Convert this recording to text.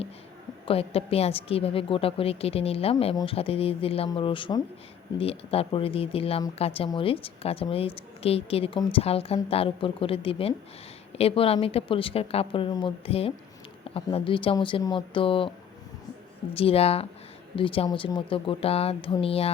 কয়েকটা পেঁয়াজকে এইভাবে গোটা করে কেটে নিলাম এবং সাথে দিয়ে দিলাম রসুন, দিয়ে তারপরে দিয়ে দিলাম কাঁচামরিচ। কাঁচামরিচ কে কীরকম ঝাল খান তার উপর করে দিবেন। এরপর আমি একটা পরিষ্কার কাপড়ের মধ্যে আপনার 2 চামচের মতো জিরা, 2 চামচের মতো গোটা ধনিয়া।